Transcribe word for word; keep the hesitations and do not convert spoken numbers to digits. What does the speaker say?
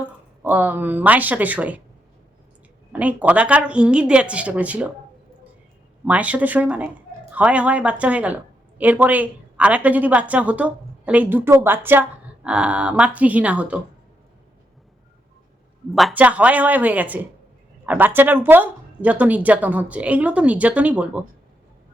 মায়ের সাথে শোয়ে, মানে কদাকার ইঙ্গিত দেওয়ার চেষ্টা করেছিল। মায়ের সাথে শোয়ে মানে হয় হয় বাচ্চা হয়ে গেল। এরপরে আর একটা যদি বাচ্চা হতো তাহলে এই দুটো বাচ্চা মাতৃহীনা হতো। বাচ্চা হয় হয় হয়ে গেছে, আর বাচ্চাটার উপর যত নির্যাতন হচ্ছে, এগুলো তো নির্যাতনই বলবো।